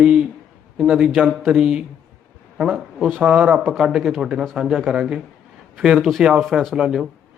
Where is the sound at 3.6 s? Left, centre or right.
Centre.